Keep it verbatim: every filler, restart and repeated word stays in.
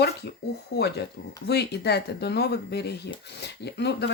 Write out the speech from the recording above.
Орки уходять. Ви йдете до нових берегів. Я- Ну, давай.